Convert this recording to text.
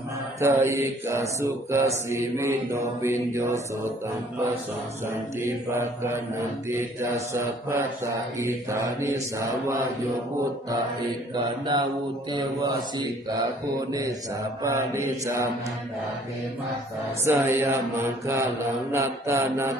Dāyikā sukhajīvino bhiyyo so taṃ pasaṃsanti paggaṇhanti ca sabbadā. Idāni sāvayo buddhā ekanāvuddevāsikā guṇesā parijānantā khemattā jayamaṅgalaṃ. Ratanattayā